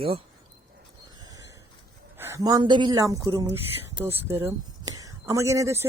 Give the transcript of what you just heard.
Mandavillam kurumuş dostlarım. Ama gene de